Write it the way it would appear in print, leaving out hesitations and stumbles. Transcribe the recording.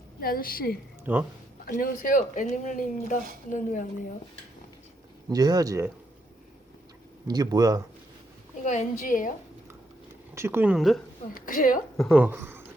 네, 아저씨. 어? 안녕하세요. 애니멀리입니다. 넌 왜 안 해요? 이제 해야지. 이게 뭐야? 이거 NG예요? 찍고 있는데? 어, 그래요?